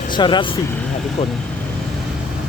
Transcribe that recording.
ชรสิงห์ค่ะทุกคน